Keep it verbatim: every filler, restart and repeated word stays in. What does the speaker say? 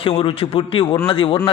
రుచి పుట్టి ఉన్నది ఉన్న.